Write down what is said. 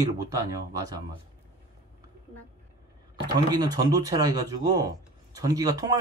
못 다녀. 맞아, 안 맞아? 전기는 전도체라 해가지고 전기가 통할